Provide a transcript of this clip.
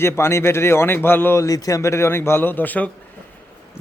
যে পানি ব্যাটারি অনেক ভালো, লিথিয়াম ব্যাটারি অনেক ভালো। দর্শক।